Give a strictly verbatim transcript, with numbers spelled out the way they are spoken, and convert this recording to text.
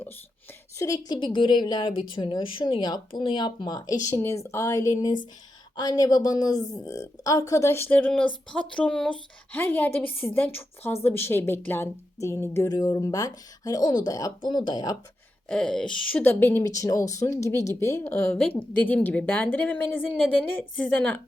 Sürekli bir görevler bütünü, şunu yap, bunu yapma, eşiniz, aileniz, anne babanız, arkadaşlarınız, patronunuz, her yerde bir sizden çok fazla bir şey beklendiğini görüyorum ben. Hani onu da yap, bunu da yap, şu da benim için olsun gibi gibi ve dediğim gibi beğendirememenizin nedeni sizden.